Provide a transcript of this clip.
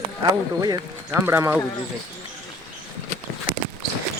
આવું તો હોય જ. ગામડામાં આવું જોઈએ.